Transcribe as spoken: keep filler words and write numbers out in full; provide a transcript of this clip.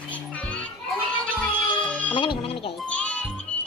Human nami, human nami guys.